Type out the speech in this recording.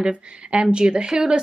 Of do the hula.